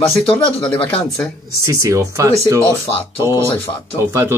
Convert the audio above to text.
Ma sei tornato dalle vacanze? Sì, ho fatto. Ho fatto? Cosa hai fatto? Ho fatto.